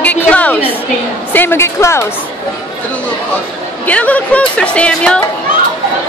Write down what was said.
Get close. Samuel, get close. Get a little closer. Get a little closer, Samuel.